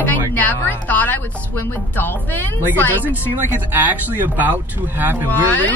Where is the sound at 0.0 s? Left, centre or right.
Left.